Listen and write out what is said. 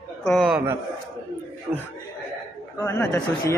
ก็แบบ ก็น่าจะสูสี